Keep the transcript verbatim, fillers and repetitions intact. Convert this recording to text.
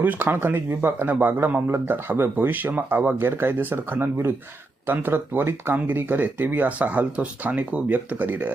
ભરૂચ ખાણ ખનીજ વિભાગ અને વાગરા મામલતદાર હવે ભવિષ્યમાં આવા ગેરકાયદેસર ખનન વિરુદ્ધ તંત્ર ત્વરિત કામગીરી કરે તેવી આશા હાલ તો સ્થાનિકો વ્યક્ત કરી રહ્યા.